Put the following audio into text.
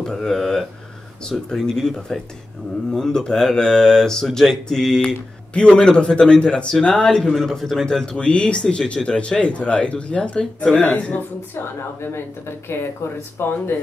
Per individui perfetti, un mondo per soggetti più o meno perfettamente razionali, più o meno perfettamente altruistici, eccetera, eccetera. E tutti gli altri? Il capitalismo funziona, ovviamente, perché corrisponde.